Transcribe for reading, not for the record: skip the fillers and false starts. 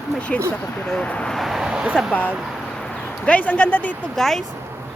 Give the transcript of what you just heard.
May shades ako pero nasa bag. Guys, ang ganda dito, guys.